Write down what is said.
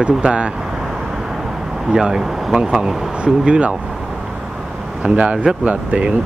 Chúng ta dời văn phòng xuống dưới lầu, thành ra rất là tiện.